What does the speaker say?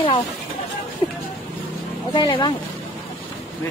เรา เอาไส้อะไรบ้าง ไม่